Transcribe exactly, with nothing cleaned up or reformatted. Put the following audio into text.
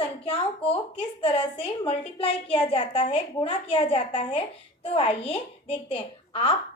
संख्याओं को किस तरह से मल्टीप्लाई किया जाता है, गुणा किया जाता है, तो आइए देखते हैं। आप।